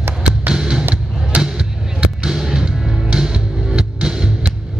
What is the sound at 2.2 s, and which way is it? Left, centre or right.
Music, centre.